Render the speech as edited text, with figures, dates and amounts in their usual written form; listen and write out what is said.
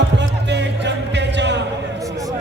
प्रत्येक जनतेच्या.